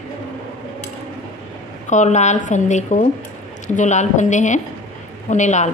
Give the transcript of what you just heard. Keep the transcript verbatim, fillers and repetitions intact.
और लाल फंदे को, जो लाल फंदे हैं उन्हें लाल।